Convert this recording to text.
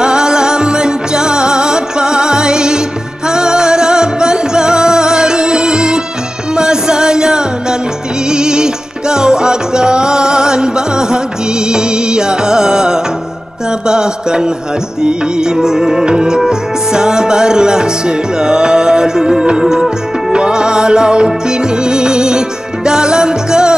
Dalam mencapai harapan baru, masanya nanti kau akan bahagia. Tabahkan hatimu, sabarlah selalu, walau kini dalam.